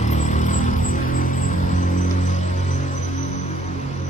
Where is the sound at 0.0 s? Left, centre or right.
Left.